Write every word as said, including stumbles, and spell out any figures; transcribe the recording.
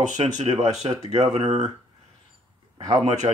How sensitive I set the governor, how much I